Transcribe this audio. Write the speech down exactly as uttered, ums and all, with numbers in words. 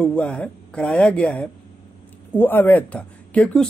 हुआ है, कराया गया है, वो अवैध था, क्योंकि उस।